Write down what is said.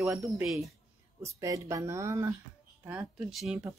Eu adubei os pés de banana, tá? Tudinho para